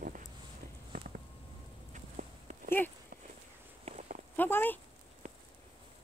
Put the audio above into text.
Here. Hug mommy.